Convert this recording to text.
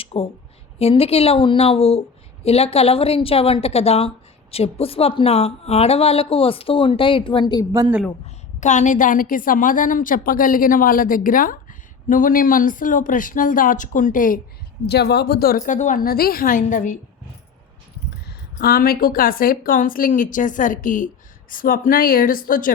ఎందుకు ఇలా ఉన్నావు? ఇలా కలవరించావంట కదా? చెప్పు స్వప్న. ఆడవాళ్లకు వస్తూ ఉంటాయి ఇటువంటి ఇబ్బందులు. కానీ దానికి సమాధానం చెప్పగలిగిన వాళ్ళ దగ్గర నువ్వు నీ మనసులో ప్రశ్నలు దాచుకుంటే జవాబు దొరకదు అన్నది హైందవి. ఆమెకు కాసేపు కౌన్సిలింగ్ ఇచ్చేసరికి స్వప్న ఏడుస్తూ.